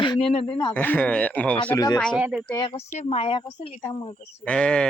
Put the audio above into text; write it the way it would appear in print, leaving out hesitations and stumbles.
এনে নেদে নাজানো। মই বস্তু লৈ যাই আছো। মায়ে দেউতাই কৈছে, মায়ে কৈছিল, এতিয়া মই কৈছো।